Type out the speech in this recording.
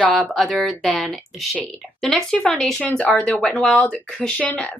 Job other than the shade. The next two foundations are the Wet n Wild Cushion